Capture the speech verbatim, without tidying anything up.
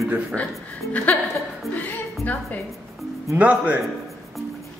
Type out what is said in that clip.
Different? Nothing. Nothing.